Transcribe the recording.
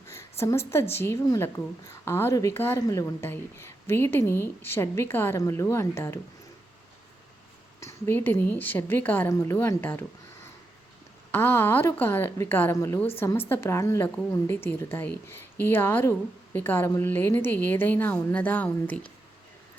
సమస్త జీవములకు ఆరు వికారములు ఉంటాయి. వీటిని షడ్వికారములు అంటారు. వీటిని షడ్వికారములు అంటారు. ఆ ఆరు వికారములు సమస్త ప్రాణులకు ఉండి తీరుతాయి. ఈ ఆరు వికారములు లేనిది ఏదైనా ఉన్నదా? ఉంది.